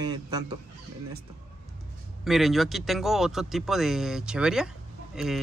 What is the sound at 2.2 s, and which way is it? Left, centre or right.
Speech, centre.